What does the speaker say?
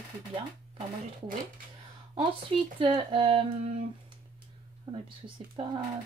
C'est bien. Enfin, moi j'ai trouvé. Ensuite, parce que c'est pas.